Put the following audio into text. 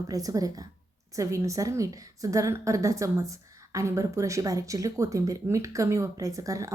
वापरायचं बरं का. चवीनुसार मीठ साधारण अर्धा चम्मच आणि भरपूर अशी बारीक चिरली कोथिंबीर. मीठ कमी वापरायचं कारण.